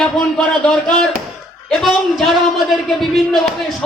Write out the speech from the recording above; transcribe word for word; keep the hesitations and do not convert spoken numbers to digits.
জ্ঞাপন করা দরকার এবং যারা আমাদেরকে বিভিন্নভাবে।